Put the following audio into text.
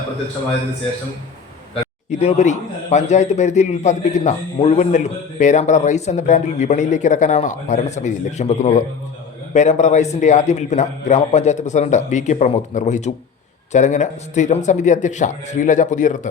അപ്രത്യക്ഷമായതിനു ശേഷം. ഇതിനുപരി പഞ്ചായത്ത് പരിധിയിൽ ഉൽപ്പാദിപ്പിക്കുന്ന മുഴുവൻ നെല്ലും പേരാമ്പ്ര റൈസ് എന്ന ബ്രാൻഡിൽ വിപണിയിലേക്ക് ഇറക്കാനാണ് ഭരണസമിതി ലക്ഷ്യം വെക്കുന്നത്. പേരാമ്പ്ര റൈസിന്റെ ആദ്യ വിൽപ്പന ഗ്രാമപഞ്ചായത്ത് president VK Pramod നിർവഹിച്ചു. ചടങ്ങിന് സ്ഥിരം സമിതി അധ്യക്ഷ ശ്രീലജ പുതിയടത്ത്.